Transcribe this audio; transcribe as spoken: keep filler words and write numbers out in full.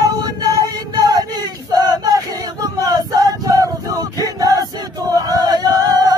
ونايناني كفا مخيض ما سجر ذوك الناس طوعايا.